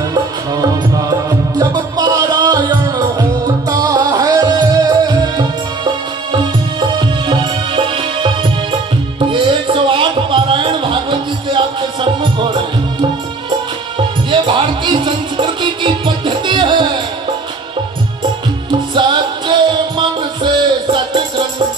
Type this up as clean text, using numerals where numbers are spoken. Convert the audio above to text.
ग्रंथों का। जब पारायण होता है, ये 108 पारायण भागवत जी के आपके सन्मुख हो रहे हैं। ये भारतीय संस्कृति की पद्धति है। सच्चे मन से सच।